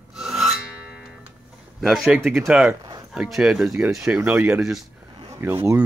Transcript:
Now shake the guitar like Chad does. You got to shake. No, you got to just, you know.